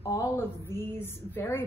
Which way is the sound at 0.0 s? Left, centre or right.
Centre.